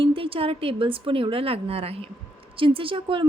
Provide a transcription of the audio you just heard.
3 ते 4 टेबलस्पून एवढं लागणार आहे. चिंचेच्या कोळ.